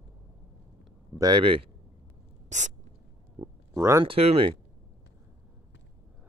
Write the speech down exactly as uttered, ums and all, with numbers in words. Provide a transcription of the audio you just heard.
Baby. Psst. Run to me.